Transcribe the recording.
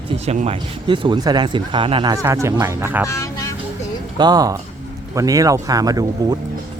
ที่เชียงใหม่ ที่ศูนย์แสดงสินค้านานาชาติเชียงใหม่นะครับ ก็ วันนี้เราพามาดูบูธ